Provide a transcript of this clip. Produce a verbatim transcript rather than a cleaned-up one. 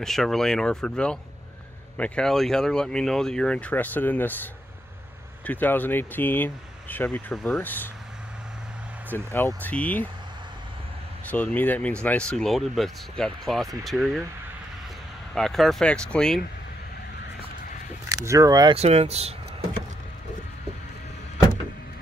Chevrolet in Orfordville. My colleague Heather let me know that you're interested in this two thousand eighteen Chevy Traverse. It's an L T, so to me that means nicely loaded, but it's got cloth interior. Uh, Carfax clean, zero accidents.